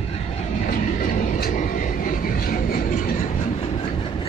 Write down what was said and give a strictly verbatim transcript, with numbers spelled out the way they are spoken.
(no speech)